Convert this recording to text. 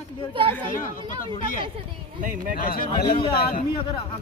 Clear कर दिया ना, पता थोड़ी है। नहीं, मैं कैसे आदमी अगर।